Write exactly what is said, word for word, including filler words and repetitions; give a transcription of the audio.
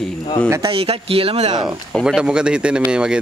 නැත්නම් ඒකත් කියලාම දානවා. ඔබට මොකද හිතෙන්නේ මේ වගේ?